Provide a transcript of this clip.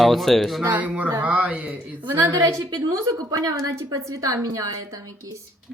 А оце ось. Вона і моргає, і це. Вона, до речі, під музику, поняв, вона типа цвіта міняє там якісь.